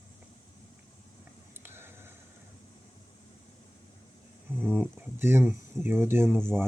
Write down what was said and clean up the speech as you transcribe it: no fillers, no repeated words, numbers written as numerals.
1,1 Вт.